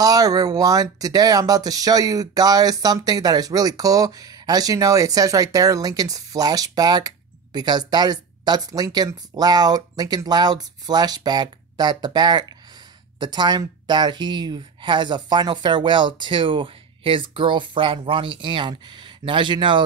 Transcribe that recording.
Hi everyone, today I'm about to show you guys something that is really cool. As you know, it says right there, Lincoln's flashback, because that's Lincoln Loud's flashback, that the time that he has a final farewell to his girlfriend Ronnie Anne. And as you know,